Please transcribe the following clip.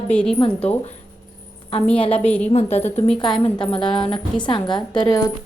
Berry म्हणतो आम्ही, याला बेरी म्हणतो. तर तुम्ही काय म्हणता मला नक्की सांगा. तर.